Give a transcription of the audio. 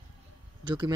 जो कि मैं।